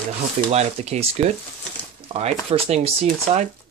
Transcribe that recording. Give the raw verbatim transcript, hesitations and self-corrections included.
And hopefully light up the case good. Alright, first thing we see inside,